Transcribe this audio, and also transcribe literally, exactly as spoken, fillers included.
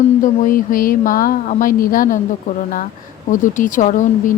আনন্দময়ী হয়ে মা আমায় নিরানন্দ করো না। ও দুটি চরণ।